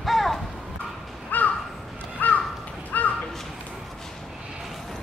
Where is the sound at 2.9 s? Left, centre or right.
Left.